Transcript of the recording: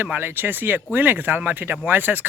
မှာလည်း Chelsea ရဲ့ကွင်းလယ်ကစားသမားဖြစ်တဲ့ Moises